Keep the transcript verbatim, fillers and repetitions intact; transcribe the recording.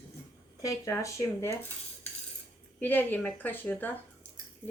Tekrar şimdi birer yemek kaşığı da.